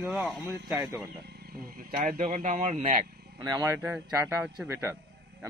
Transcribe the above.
দাদা, আমাদের চায়ের দোকানটা আমার ন্যাক, মানে আমার এটা চাটা হচ্ছে বেটার।